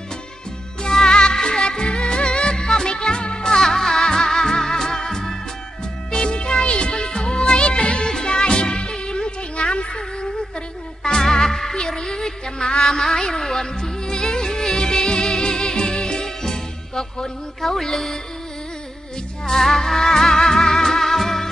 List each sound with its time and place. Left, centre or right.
0.8 s music: left
6.1 s music: left
11.1 s music: centre
12.8 s music: centre
19.4 s music: centre